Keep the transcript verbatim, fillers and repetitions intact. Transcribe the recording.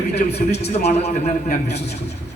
വിജയം സുനിശ്ചിതമാണ് എന്ന് ഞാൻ വിശ്വസിക്കുന്നു.